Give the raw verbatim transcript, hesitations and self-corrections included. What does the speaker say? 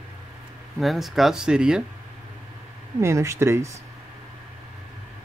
Né? Nesse caso seria menos três.